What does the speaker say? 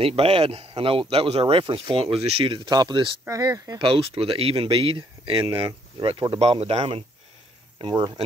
Ain't bad. I know that was our reference point, was just shoot at the top of this right here, yeah. Post with an even bead and right toward the bottom of the diamond. And we're an